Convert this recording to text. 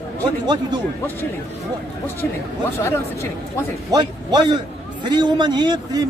What you doing? What's chilling? What's chilling? I don't understand chilling. One second. Why you three women here, three?